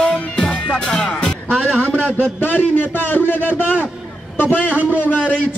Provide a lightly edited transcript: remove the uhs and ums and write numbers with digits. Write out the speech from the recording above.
आज हाम्रा गद्दारी नेताहरूले गर्दा तपाई हाम्रो गएर।